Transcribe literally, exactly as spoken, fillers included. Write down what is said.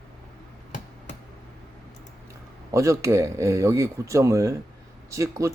어저께 예, 여기 고점을 찍고.